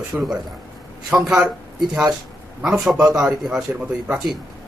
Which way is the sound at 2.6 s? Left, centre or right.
Centre.